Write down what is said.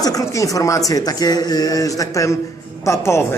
Bardzo krótkie informacje, takie, że tak powiem, papowe.